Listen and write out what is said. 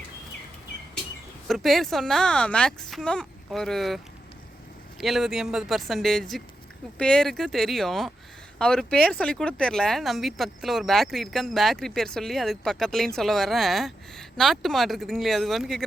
ஒரு பேர் சொன்னால் மேக்ஸிமம் ஒரு 70-80% பேருக்கு தெரியும். அவர் பேர் சொல்லி கூட தெரில. நம்ம வீட்டு பக்கத்தில் ஒரு பேக்கரி இருக்குது, அந்த பேக்கரி பேர் சொல்லி அதுக்கு பக்கத்துலேன்னு சொல்ல வர்றேன். நாட்டு மாடு இருக்குதுங்களே, அது வந்து கேட்குறேன்.